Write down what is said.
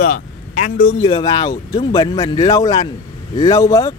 Ăn đương dừa vào, chứng bệnh mình lâu lành, lâu bớt.